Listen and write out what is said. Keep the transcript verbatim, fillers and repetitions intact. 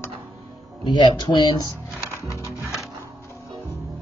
We have twins.